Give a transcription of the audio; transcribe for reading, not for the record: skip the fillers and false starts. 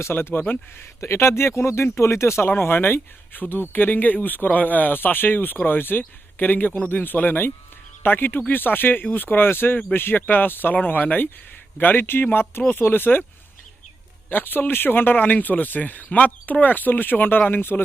চালাতে পারবেন। তো এটা দিয়ে কোনো দিন টলিতে চালানো হয় নাই, শুধু কেরিংয়ে ইউজ করা হয়, চাষে ইউজ করা হয়েছে, কেরিংয়ে কোনো দিন চলে নাই। টাকি টুকি চাষে ইউজ করা হয়েছে, বেশি একটা চালানো হয় নাই। গাড়িটি মাত্র চলেছে 4100 ঘন্টা রানিং চলেছে, মাত্র 4100 ঘন্টা রানিং চলেছে।